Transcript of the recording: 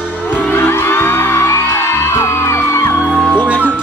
ผมเห็นคุณ